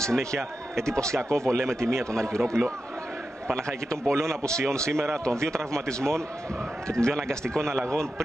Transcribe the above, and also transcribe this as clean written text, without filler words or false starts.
Συνέχεια εντυπωσιακό βολέ με τη μία τον Αργυρόπουλο. Παναχαϊκή των πολλών απουσιών σήμερα, των δύο τραυματισμών και των δύο αναγκαστικών αλλαγών.